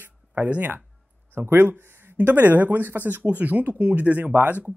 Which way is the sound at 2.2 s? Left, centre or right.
Right.